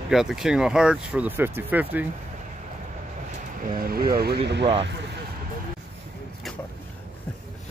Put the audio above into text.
Got the King of Hearts for the 50-50. And we are ready to rock.